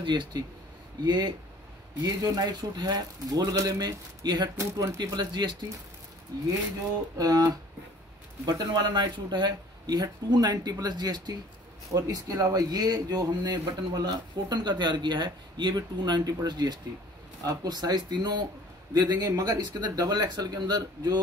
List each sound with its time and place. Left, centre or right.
0.0 s speech: right
1.0 s speech: right
2.0 s speech: right
4.6 s speech: right
7.2 s speech: right
18.9 s speech: right